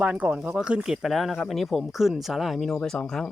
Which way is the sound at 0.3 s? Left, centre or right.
Centre.